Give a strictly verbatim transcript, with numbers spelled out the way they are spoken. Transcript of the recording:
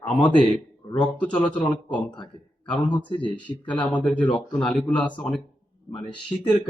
আমাদের রক্ত চলাচল অনেক কম থাকে। কারণ হচ্ছে যে শীতকালে আমাদের যে রক্তনালীগুলো আছে অনেক মানে শীতের।